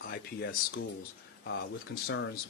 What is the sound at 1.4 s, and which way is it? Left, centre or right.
Speech, left.